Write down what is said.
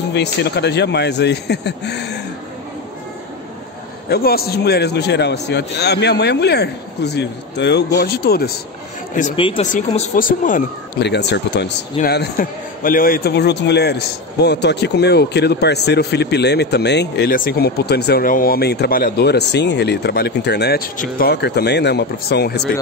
Vencendo cada dia mais aí. Eu gosto de mulheres no geral, assim. A minha mãe é mulher, inclusive. Então eu gosto de todas. Respeito assim como se fosse humano. Obrigado, senhor Putones. De nada. Valeu aí, tamo junto, mulheres. Bom, eu tô aqui com meu querido parceiro Felipe Leme também. Ele, assim como o Putones, é um homem trabalhador, assim. Ele trabalha com internet, TikToker também, né? Uma profissão respeitada.